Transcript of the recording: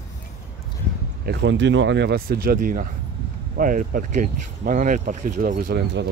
E continuo la mia passeggiatina. Qua è il parcheggio, ma non è il parcheggio da cui sono entrato.